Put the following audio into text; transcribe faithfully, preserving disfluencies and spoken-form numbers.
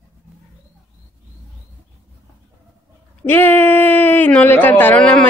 ¡Yay! No le cantaron la